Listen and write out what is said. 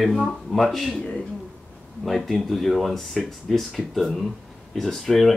March 19, 2016. This kitten is a stray right.